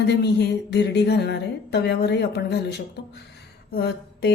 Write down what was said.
मी हे धिरडी घालणार आहे. तव्यावरही आपण घालू शकतो. ते.